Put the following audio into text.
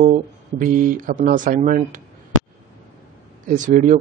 भी अपना असाइनमेंट इस वीडियो।